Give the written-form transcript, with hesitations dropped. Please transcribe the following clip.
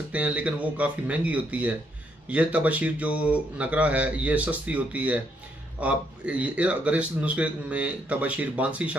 सकते हैं, लेकिन वो काफ़ी महंगी होती है। ये तबाशीर जो नकरा है ये सस्ती होती है। आप अगर इस नुस्खे में तबाशीर बांसी।